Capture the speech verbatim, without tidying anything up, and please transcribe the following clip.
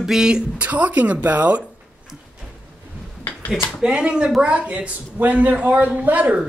Be talking about expanding the brackets when there are letters.